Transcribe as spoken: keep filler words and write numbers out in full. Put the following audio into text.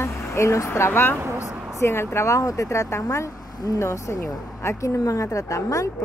En los trabajos, si en el trabajo te tratan mal, no señor, aquí no me van a tratar mal.